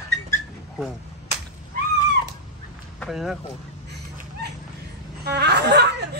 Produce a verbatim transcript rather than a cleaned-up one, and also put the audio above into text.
Khung. Peyna khung.